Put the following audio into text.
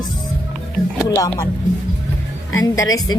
Gulaman. And the rest.